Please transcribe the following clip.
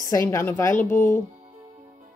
Seemed unavailable.